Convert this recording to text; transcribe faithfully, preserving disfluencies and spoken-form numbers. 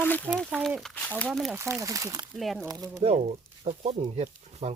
มันแค่ใส่เอาว่ามันเอาใส่แล้วมันสิแล่นออกเลยบ่ แล้วแตะคนเฮ็ดบาง